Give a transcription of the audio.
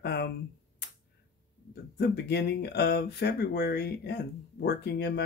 the beginning of February and working in my